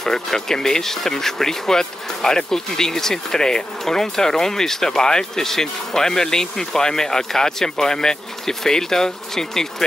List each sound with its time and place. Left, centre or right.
0.0 s speech: centre